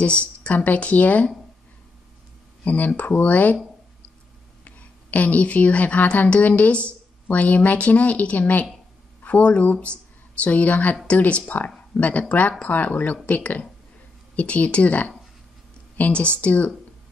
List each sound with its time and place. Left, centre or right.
0.0 s speech: left
2.6 s speech: left
4.6 s a woman's voice: left